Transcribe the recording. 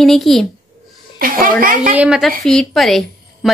महीने की, और ना ये मतलब फीट पर है।